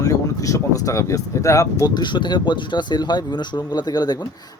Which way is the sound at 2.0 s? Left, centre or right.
Left.